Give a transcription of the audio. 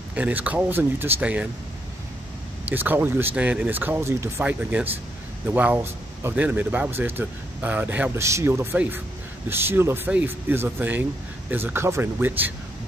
And it's causing you to stand. It's causing you to stand, and it's causing you to fight against the wiles of the enemy. The Bible says to have the shield of faith. The shield of faith is a thing, is a covering which